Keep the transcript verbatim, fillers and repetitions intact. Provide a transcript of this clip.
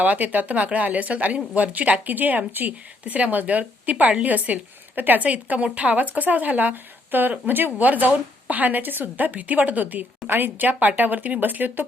गावात येतात तर माकडं आले असेल आणि वरची टाकी जी आहे आमची तिसऱ्या मजल्यावर ती पाडली असेल, तर त्याचा इतका मोठा आवाज कसा झाला? तर म्हणजे वर जाऊन पाहण्याची सुद्धा भीती वाटत होती. आणि ज्या पाटावरती मी बसले होते तो.